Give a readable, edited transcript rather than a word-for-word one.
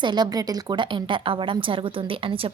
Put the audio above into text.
సెలబ్రిటీలు కూడా ఎంటర్ అవ్వడం జరుగుతుంది అని.